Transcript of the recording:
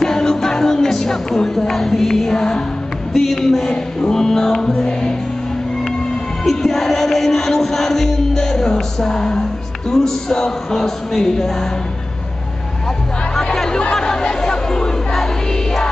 El lugar donde se oculta el día. Dime tu nombre y te haré reina en un jardín de rosas. Tus ojos miran hacia el lugar donde se oculta el día.